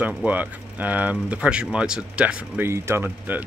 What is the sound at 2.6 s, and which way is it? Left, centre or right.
Speech, right.